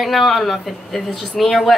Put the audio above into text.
Right now, I don't know if it's just me or what.